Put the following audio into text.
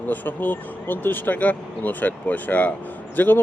সহ 29 টাকা 59 পয়সা। যে কোনো।